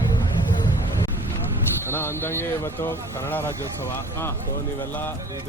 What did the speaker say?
ಅಣ್ಣ, ಅಂದಂಗೆ ಇವತ್ತು ಕನ್ನಡ ರಾಜ್ಯೋತ್ಸವ. ಸೊ ನೀವೆಲ್ಲ ಇದು.